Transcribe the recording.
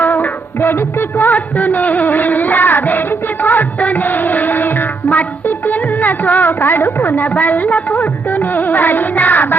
బెడిసి కొట్టునే, పిల్ల బెడిసి కొట్టునే. మట్టి తిన్నచో కడుపున బల్ల పుట్టునే. వదిన.